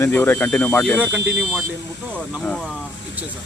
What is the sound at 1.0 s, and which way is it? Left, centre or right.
Speech, centre.